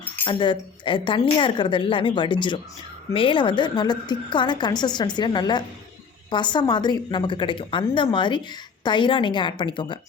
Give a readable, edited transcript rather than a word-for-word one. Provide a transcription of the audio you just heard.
அந்த தண்ணியாக இருக்கிறது எல்லாமே வடிஞ்சிரும். மேலே வந்து நல்ல திக்கான கன்சிஸ்டன்சியில் நல்ல பசை மாதிரி நமக்கு கிடைக்கும். அந்த மாதிரி தயிராக நீங்கள் ஆட் பண்ணிக்கோங்க.